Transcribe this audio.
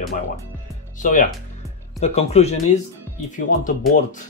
HDMI one. So yeah, the conclusion is, if you want a board